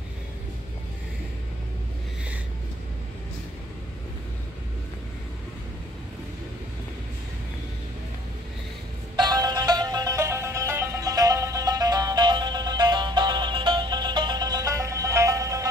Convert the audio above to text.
(no speech)